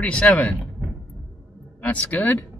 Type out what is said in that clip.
37. That's good.